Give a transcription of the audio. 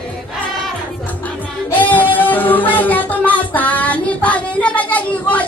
Kurwech headmaster, mito kiy nemeche kikochi.